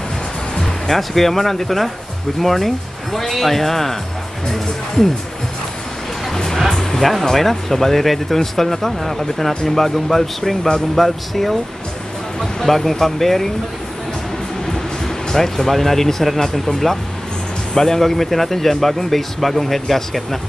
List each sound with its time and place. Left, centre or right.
0.6 s speech: centre
6.3 s music: centre
7.0 s speech: centre
15.2 s speech: centre